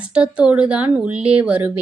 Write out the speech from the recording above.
கஷ்டத்தோடுதான் உள்ளே வருவேன்.